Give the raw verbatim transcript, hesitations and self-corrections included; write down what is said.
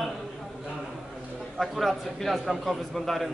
Akurat bilans bramkowy z Bondarem.